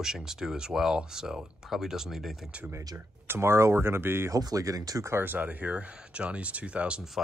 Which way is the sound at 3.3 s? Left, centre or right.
Right.